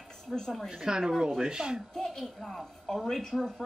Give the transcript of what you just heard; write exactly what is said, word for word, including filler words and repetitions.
For some reason. It's kind of rubbish. Get it, love. A rich refresh.